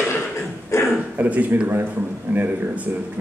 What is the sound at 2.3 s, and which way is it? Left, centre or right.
Speech, right.